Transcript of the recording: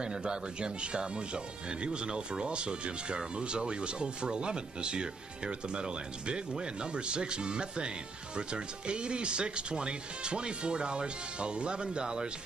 Trainer driver Jim Scaramuzzo. And he was an 0 for also, Jim Scaramuzzo. He was 0 for 11 this year here at the Meadowlands. Big win, number 6, Methane, returns $86.20, $24, $11.